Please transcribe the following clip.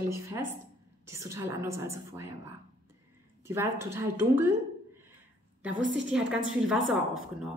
Ich fest, die ist total anders, als sie vorher war. Die war total dunkel. Da wusste ich, die hat ganz viel Wasser aufgenommen.